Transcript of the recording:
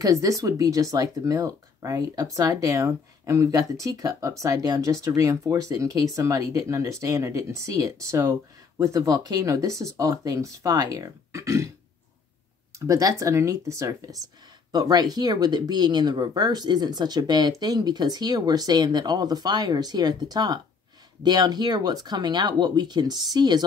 Because this would be just like the milk, right? Upside down. And we've got the teacup upside down just to reinforce it in case somebody didn't understand or didn't see it. So with the volcano, this is all things fire. But that's underneath the surface. But right here, with it being in the reverse, isn't such a bad thing, because here we're saying that all the fire is here at the top. Down here, what's coming out, what we can see is